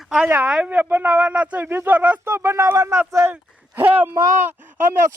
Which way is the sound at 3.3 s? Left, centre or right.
Right.